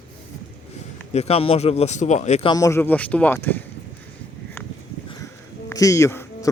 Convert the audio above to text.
Яка може влаштувати Київ.